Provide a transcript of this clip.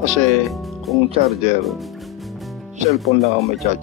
Kasi kung charger, cellphone lang ang may charger.